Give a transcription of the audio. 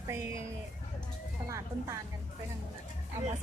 ไป ตลาดต้นตาลกันไปทางนู้นอะเอามอ